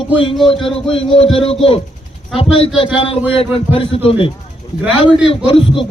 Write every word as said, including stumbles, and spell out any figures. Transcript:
ఇంకో చెరువుకు ఇంకో చెరువుకు సప్లై ఛానల్ పోయేటువంటి పరిస్థితి ఉంది. గ్రావిటీ గొలుసుకు.